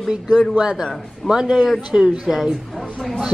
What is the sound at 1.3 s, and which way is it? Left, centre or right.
A woman's voice, centre.